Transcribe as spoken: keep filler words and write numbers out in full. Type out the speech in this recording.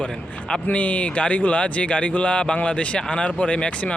করেন। আপনি গাড়িগুলা, যে গাড়িগুলা বাংলাদেশে আনার পরে ম্যাক্সিমাম।